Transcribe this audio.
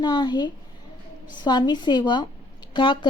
आहे, स्वामी सेवा का?